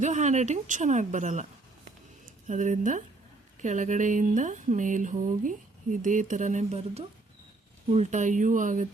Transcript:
ಇದು hand writing ಚೆನ್ನಾಗಿ ಬರಲ್ಲ. ಅದರಿಂದ ಕೆಳಗಡೆಯಿಂದ ಮೇಲೆ ಹೋಗಿ ಇದೇ ಥರನೇ ಬರೆದು ಉಲ್ಟಾ ಯು ಆಗುತ್ತೆ.